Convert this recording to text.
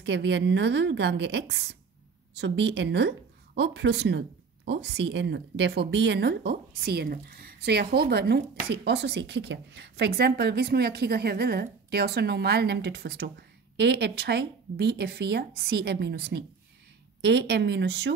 Skal være 0 gange x, så b er 0, og plus 0, og c er 0. Derfor b er 0, og c er 0. Så jeg håber nu, se, også se, kig her. For eksempel, hvis nu jeg kigger her videre, det er også normalt nemt at forstå. A er 3, B er 4, C er minus 9. A er minus 7,